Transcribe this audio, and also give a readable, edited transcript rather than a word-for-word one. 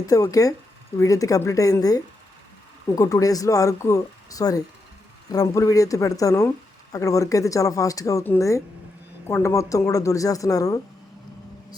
అయితే okay, video అయితే complete అయింది. ఇంకో 2 డేస్లో అరకు రంపుల వీడియో అయితే పెడతాను. అక్కడ వర్క్ అయితే చాలా ఫాస్ట్గా అవుతుంది. కొండ మొత్తం కూడా దులిచేస్తున్నారు.